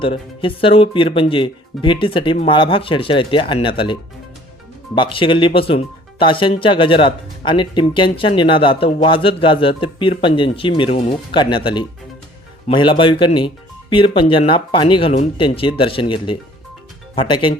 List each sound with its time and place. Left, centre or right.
0.0 s speech: left
4.9 s speech: left